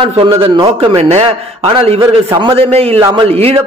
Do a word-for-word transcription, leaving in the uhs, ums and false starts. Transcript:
சொன்னதன் நோக்கம் என்ன? ஆனால் இவர்கள் சம்மதமே இல்லாமல் ஈழ